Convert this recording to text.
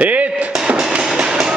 Hit!